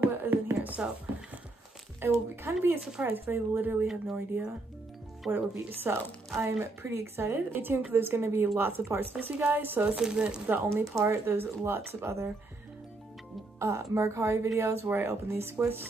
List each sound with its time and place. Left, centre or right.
0.0 s a sound: right
2.0 s speech: right
3.8 s speech: centre
5.2 s speech: centre
5.7 s speech: right
6.3 s a woman's voice: right
9.3 s speech: right
9.8 s speech: centre
10.4 s speech: right
10.9 s speech: right
11.2 s a woman's voice: right
13.6 s a woman's voice: right